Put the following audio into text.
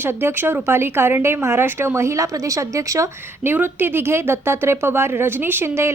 अध्यक्ष रुपाली कारंडे, महाराष्ट्र महिला प्रदेश अध्यक्ष निवृत्ती दिघे, दत्तात्रय पवार, रजनी शिंदे.